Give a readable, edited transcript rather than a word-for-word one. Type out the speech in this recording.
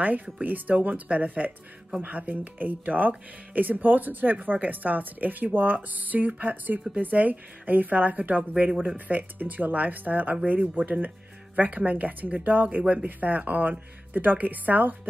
But you still want to benefit from having a dog. It's important to note before I get started, if you are super, super busy and you feel like a dog really wouldn't fit into your lifestyle, I really wouldn't recommend getting a dog. It won't be fair on the dog itself.